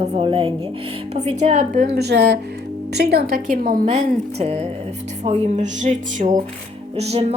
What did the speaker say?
Zadowolenie. Powiedziałabym, że przyjdą takie momenty w Twoim życiu, że